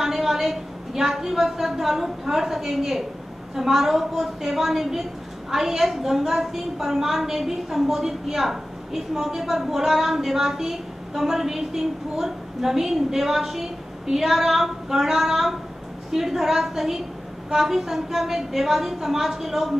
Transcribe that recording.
आने वाले यात्री व श्रद्धालु ठहर सकेंगे। समारोह को सेवानिवृत्त IAS Ganga Singh Parmar ने भी संबोधित किया। इस मौके पर भोलाराम देवासी, कमलवीर सिंह थूर, नवीन देवासी, पीराराम, कर्णाराम, सिरधरा सहित काफी संख्या में देवासी समाज के लोग।